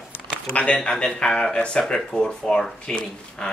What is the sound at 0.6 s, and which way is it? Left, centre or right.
Speech, left.